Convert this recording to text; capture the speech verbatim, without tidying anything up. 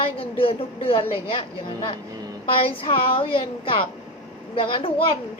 เงินเดือนทุกเดือนอะไรเงี้ยอย่างนั้นน่ะ อืม ไปเช้าเย็นกลับ อย่างนั้นทุกวัน